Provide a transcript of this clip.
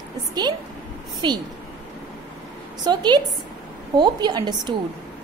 Skin, feel. So kids, hope you understood.